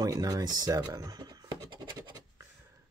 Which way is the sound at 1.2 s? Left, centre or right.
Right.